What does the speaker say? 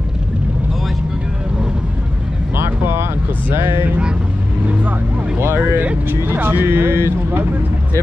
Marqua, Uncle Zane, Warren, Judy Jude.